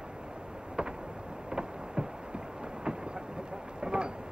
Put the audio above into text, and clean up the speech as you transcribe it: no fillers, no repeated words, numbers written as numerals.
Come on.